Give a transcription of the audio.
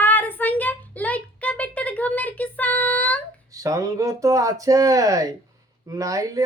তার সঙ্গে লইটকা বেটার ঘুমের কি সঙ্গ? সঙ্গ তো আছে, নাইলে।